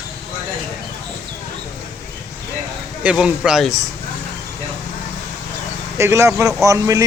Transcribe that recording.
এবং প্রাইস। এগুলো আপনার 1 মিলি।